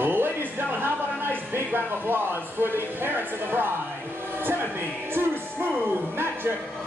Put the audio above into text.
Ladies and gentlemen, how about a nice big round of applause for the parents of the bride, Timothy Too Smooth Mattrick